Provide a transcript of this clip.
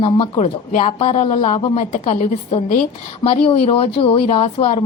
నమ్మకూడదు. వ్యాపారాల లాభం అయితే కలిగిస్తుంది. మరియు ఈరోజు ఈ రాశి వారు.